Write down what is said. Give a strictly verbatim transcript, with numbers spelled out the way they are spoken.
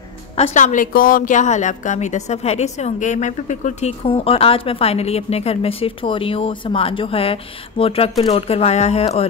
अस्सलाम वालेकुम, क्या हाल है आपका? उम्मीद है सब खैरियत से होंगे। मैं भी बिल्कुल ठीक हूँ। और आज मैं फ़ाइनली अपने घर में शिफ्ट हो रही हूँ। सामान जो है वो ट्रक पे लोड करवाया है और।